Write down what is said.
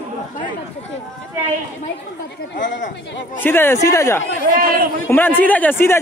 सीधा जा, सीधा जा उमरान, सीधा जा, सीधा।